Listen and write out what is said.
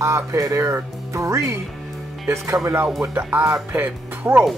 iPad Air 3 is coming out with the iPad Pro.